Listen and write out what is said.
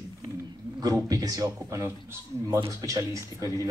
Gruppi che si occupano in modo specialistico di